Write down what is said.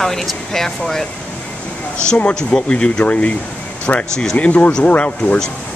How we need to prepare for it. So much of what we do during the track season, indoors or outdoors,